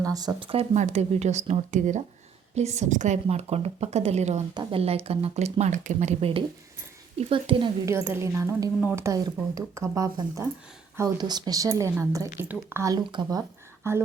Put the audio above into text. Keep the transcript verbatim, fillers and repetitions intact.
Subscribe ಮಾಡದೆ videos ನೋಡ್ತಿದ್ದೀರಾ, please subscribe ಮಾಡಿಕೊಂಡು ಪಕ್ಕದಲ್ಲಿರುವಂಥ ಬೆಲ್ಲೈಕನ್ನ ಕ್ಲಿಕ್ ಮಾಡೋಕ್ಕೆ ಮರಿಬೇಡಿ. ಇವತ್ತಿನ ವಿಡಿಯೋದಲ್ಲಿ ನಾನು ನೀವು ನೋಡ್ತಾ ಇರ್ಬೋದು ಕಬಾಬ್ ಅಂತ. ಹೌದು, ಸ್ಪೆಷಲ್ ಏನಂದರೆ ಇದು ಆಲೂ ಕಬಾಬ್. ಆಲೂ.